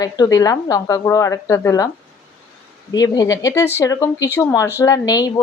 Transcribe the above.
একটু দিলাম, লঙ্কা গুঁড়ো আরেকটা দিলাম, দিয়ে ভেজে। এতে সেরকম কিছু মশলা নেই।